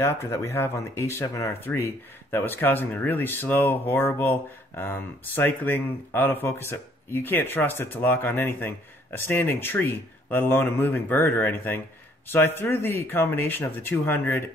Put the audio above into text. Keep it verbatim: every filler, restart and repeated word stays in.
Adapter that we have on the A seven R three that was causing the really slow, horrible um, cycling autofocus. You can't trust it to lock on anything, a standing tree, let alone a moving bird or anything. So I threw the combination of the two hundred